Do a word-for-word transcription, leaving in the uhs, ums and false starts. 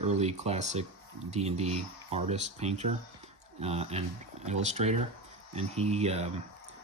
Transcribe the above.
Early classic D and D artist, painter, uh, and illustrator, and he um,